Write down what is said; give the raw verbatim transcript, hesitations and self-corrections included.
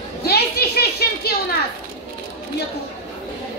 Есть еще щенки у нас? Нету.